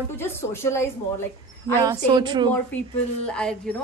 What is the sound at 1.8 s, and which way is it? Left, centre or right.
Speech, centre.